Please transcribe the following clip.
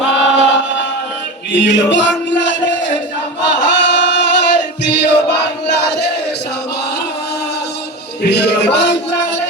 প্রিয় বাংলাদেশ আমার, প্রিয় বাংলাদেশ আমার, প্রিয় বাংলাদেশ।